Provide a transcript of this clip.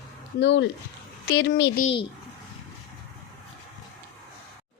நூல்: திர்மிதி.